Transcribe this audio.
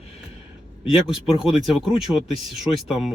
Якось приходиться викручуватись, щось там.